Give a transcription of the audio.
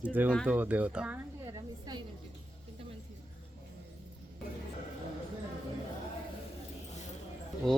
దేవునితో దేవత.